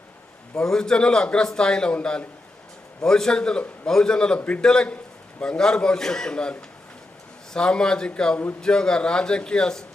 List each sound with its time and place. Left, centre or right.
0.5 s a man's voice: centre
4.6 s a man's voice: centre